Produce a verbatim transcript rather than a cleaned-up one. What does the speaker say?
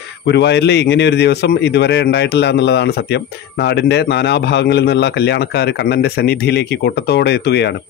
ഗുരുവായൂരിൽ ഇങ്ങനെയൊരു ദിവസം ഇതുവരെ ഉണ്ടായിട്ടില്ല എന്നുള്ളതാണ് സത്യം. നാടിന്റെ നാനാഭാഗങ്ങളിൽ നിന്നുള്ള കല്യാണക്കാർ കണ്ണന്റെ സന്നിധിയിലേക്ക് കൂട്ടത്തോടെ എത്തുകയാണ്.